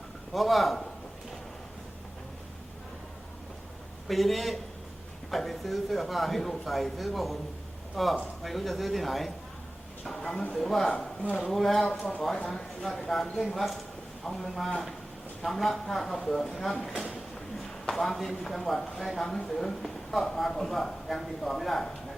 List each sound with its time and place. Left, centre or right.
0.3 s a man's voice: centre
4.1 s a man's voice: centre
12.4 s speech: centre
12.8 s a man's voice: centre